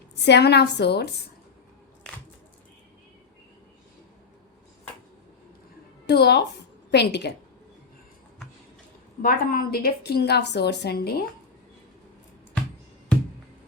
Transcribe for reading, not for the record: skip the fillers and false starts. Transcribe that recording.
Seven of Swords, Two of Pentacle. Bottom of the deck King of Swords అండి.